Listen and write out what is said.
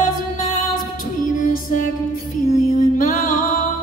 Miles between us, I can feel you in my arms.